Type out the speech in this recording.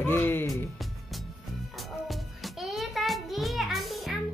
Lagi. Oh, ini tadi anting.